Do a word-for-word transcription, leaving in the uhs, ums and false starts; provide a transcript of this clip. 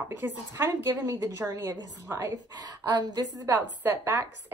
Because it's kind of given me the journey of his life. Um, this is about setbacks.